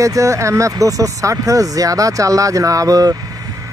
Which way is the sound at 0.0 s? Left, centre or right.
Right.